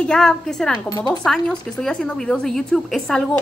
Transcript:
Ya, ¿qué serán? Como 2 años que estoy haciendo videos de YouTube. Es algo